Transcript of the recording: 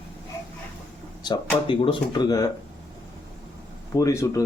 சப்பாத்தி கூட சுட்டிருக்கேன், பூரி சுட்டிருக்கேன்.